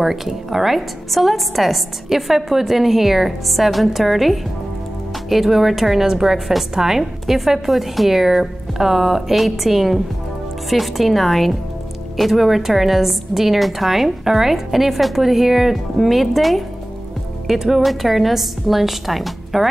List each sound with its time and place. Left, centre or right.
0.0 s a woman's voice: centre